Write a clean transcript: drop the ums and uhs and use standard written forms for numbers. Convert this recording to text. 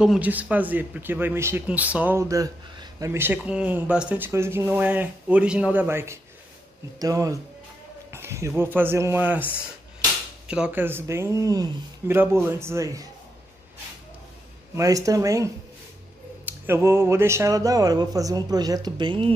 Como desfazer, porque vai mexer com solda, vai mexer com bastante coisa que não é original da bike. Então eu vou fazer umas trocas bem mirabolantes aí. Mas também eu vou deixar ela da hora, eu vou fazer um projeto bem